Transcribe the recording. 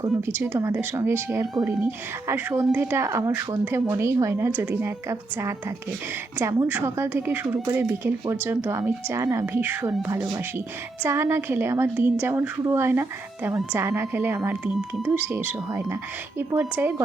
কোনো কিছুই তোমাদের সঙ্গে শেয়ার করিনি। আর সন্ধেটা আমার সন্ধে মনেই হয় না যদি না এক কাপ চা থাকে। যেমন সকাল থেকে শুরু করে বিকেল পর্যন্ত আমি চা না ভীষণ ভালোবাসি। চা না খেলে আমার দিন যেমন শুরু হয় না, তেমন চা না খেলে আমার দিন কিন্তু শেষও হয় না। এ পর্যায়ে।